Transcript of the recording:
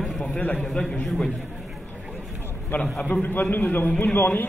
Qui portait la casaque de Jules Wadi. Voilà, un peu plus près de nous, nous avons Moon Morning.